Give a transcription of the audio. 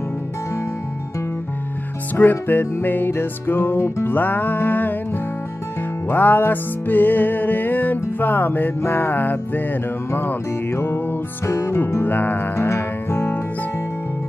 Script that made us go blind, while I spit and vomit my venom on the old school lines.